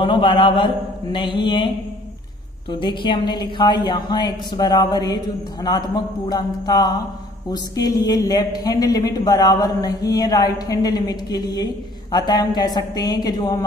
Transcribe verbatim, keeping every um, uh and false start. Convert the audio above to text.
दोनों बराबर नहीं है। तो देखिए हमने लिखा यहाँ x बराबर a जो धनात्मक पूर्णांक था उसके लिए left hand limit बराबर नहीं है right hand limit के लिए। अतः हम कह सकते हैं कि जो हम।